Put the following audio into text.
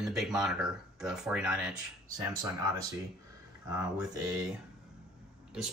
In the big monitor, the 49-inch Samsung Odyssey with a display.